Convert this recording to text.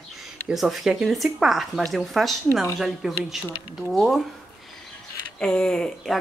Eu só fiquei aqui nesse quarto, mas deu um faxinão, já limpei o ventilador.